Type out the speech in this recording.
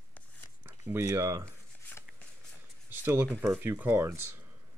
We still looking for a few cards.